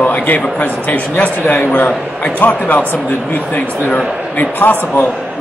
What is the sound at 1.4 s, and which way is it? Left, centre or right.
Speech, left.